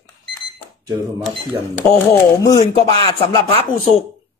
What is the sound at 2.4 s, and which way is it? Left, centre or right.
Speech, centre.